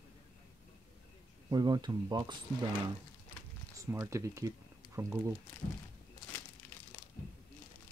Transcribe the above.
We're going to unbox the Smart TV kit from Google.